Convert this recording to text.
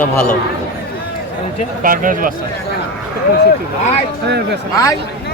ভালো। বাচ্চা।